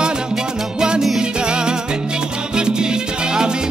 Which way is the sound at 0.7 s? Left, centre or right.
Right.